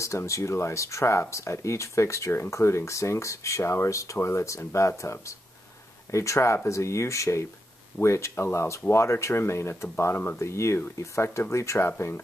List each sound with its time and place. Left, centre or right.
0.0 s speech: left